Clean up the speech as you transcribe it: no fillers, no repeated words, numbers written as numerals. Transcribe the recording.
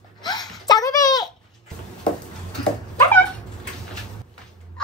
Chào quý vị. Bye bye.